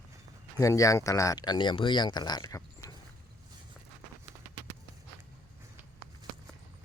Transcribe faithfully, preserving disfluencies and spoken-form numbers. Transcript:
เฮือนยางตลาด อันนี้อำเภอยางตลาดครับ